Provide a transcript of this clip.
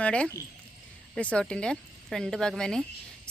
നമ്മുടെ റിസോർട്ടിന്റെ ഫ്രണ്ട് ഭാഗം.